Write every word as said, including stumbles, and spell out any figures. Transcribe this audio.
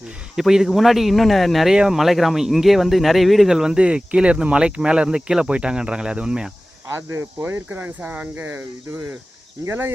இப்போ இதுக்கு முன்னாடி இன்னும் நெ- நிறைய மலை கிராமம் இங்கே வந்து நிறைய வீடுகள் வந்து கீழே இருந்து மலைக்கு மேலே இருந்து கீழே போயிட்டாங்கன்றாங்களே, அது உண்மையா? அது போயிருக்கிறாங்க சார். அங்கே இது இங்கெல்லாம்.